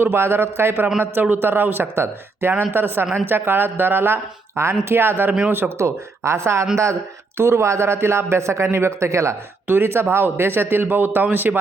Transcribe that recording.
बाजारात काही प्रमाणात चढउतार राहू शकतात. त्यानंतर सणांच्या काळात दराला आणखी आधार मिळू शकतो, असा अंदाज तूर बाजारातील अभ्यासकांनी व्यक्त केला. तुरीचा भाव देशातील बहुतांशी.